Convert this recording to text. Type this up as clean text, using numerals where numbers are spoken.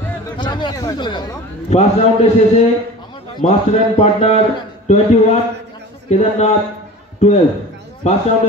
First রাউন্ডের শেষে master and partner 21, Kedarnath 12। First রাউন্ডের।